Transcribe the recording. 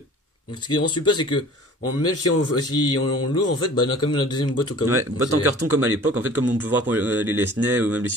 Donc ce qui est vraiment super, c'est que même si on l'ouvre, en fait, bah, on a quand même la deuxième boîte au cas où. Ouais, boîte en carton comme à l'époque, en fait, comme on peut voir pour les Lesney ou même les.